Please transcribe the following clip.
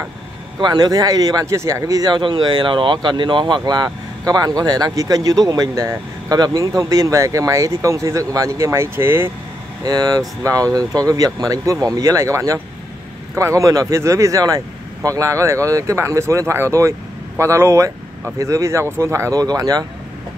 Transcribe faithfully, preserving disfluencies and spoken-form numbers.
Các bạn nếu thấy hay thì bạn chia sẻ cái video cho người nào đó cần đến nó, hoặc là các bạn có thể đăng ký kênh YouTube của mình để cập nhật những thông tin về cái máy thi công xây dựng và những cái máy chế vào cho cái việc mà đánh tuốt vỏ mía này các bạn nhé. Các bạn comment ở phía dưới video này, hoặc là có thể có kết bạn với số điện thoại của tôi qua Zalo ấy, ở phía dưới video có số điện thoại của tôi các bạn nhé.